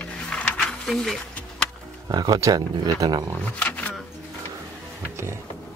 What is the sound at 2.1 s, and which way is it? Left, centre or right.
Speech, right.